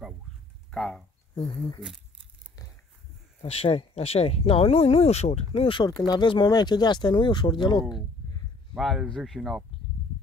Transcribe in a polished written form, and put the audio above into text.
Ca Așa e, așa e. No, nu e ușor, nu e ușor. Când aveți momente de astea, nu e ușor deloc. Nu, mai ales zi și noapte.